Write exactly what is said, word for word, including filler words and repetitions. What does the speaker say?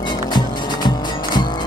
(no speech)